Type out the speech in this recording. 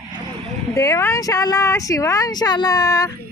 देवांश आला, शिवांश आला.